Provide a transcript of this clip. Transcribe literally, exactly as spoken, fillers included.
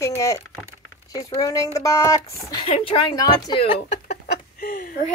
It. She's ruining the box. I'm trying not to. Her